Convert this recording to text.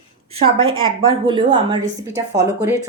সবাই একবার হলেও আমার রেসিপিটা ফলো করে।